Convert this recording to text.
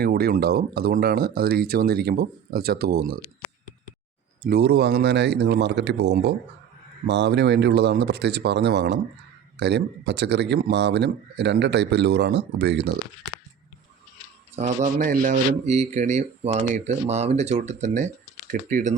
കൂടി ഉണ്ടാവും. അതുകൊണ്ടാണ് അതിൽ ഈച്ച വന്നിരിക്കുമ്പോൾ അത് ചത്തുപോകുന്നത്. ലൂറ് വാങ്ങുന്നതിനായി നിങ്ങൾ മാർക്കറ്റിൽ പോകുമ്പോൾ മാവിന് വേണ്ടിയുള്ളതാണെന്ന് പ്രത്യേകിച്ച് പറഞ്ഞ് വാങ്ങണം. കാര്യം പച്ചക്കറിക്കും മാവിനും രണ്ട് ടൈപ്പ് ലൂറാണ് ഉപയോഗിക്കുന്നത്. സാധാരണ എല്ലാവരും ഈ കെണി വാങ്ങിയിട്ട് മാവിന്റെ ചുവട്ടിൽ തന്നെ കെട്ടിയിടുന്ന.